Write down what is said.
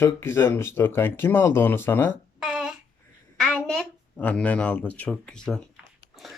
Çok güzelmiş Doğukan. Kim aldı onu sana? Annem. Annen aldı. Çok güzel.